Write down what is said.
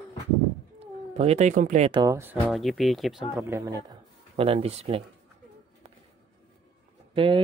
Pag ito ay kompleto, so GPU chips ang problema nito. Walang display. Okay.